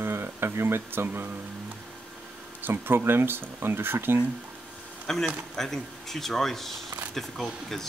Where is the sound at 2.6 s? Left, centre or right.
Right.